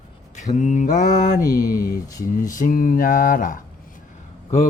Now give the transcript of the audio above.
편간이 진식야라. 그